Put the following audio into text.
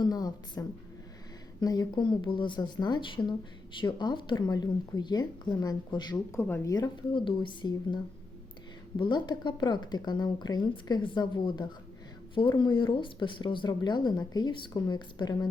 Виконавцем, на якому було зазначено, що автор малюнку є Клименко-Жукова Віра Феодосіївна. Була така практика на українських заводах. Форму і розпис розробляли на Київському експериментальному.